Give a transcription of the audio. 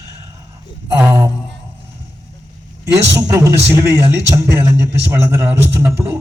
యేసు ప్రభుని సిలువేయాలి, చంపేయాలని చెప్పేసి వాళ్ళందరూ అరుస్తున్నప్పుడు.